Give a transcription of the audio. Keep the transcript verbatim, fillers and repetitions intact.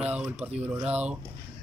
El Partido Colorado.